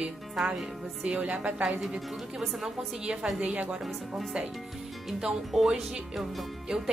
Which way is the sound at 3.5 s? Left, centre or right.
Right.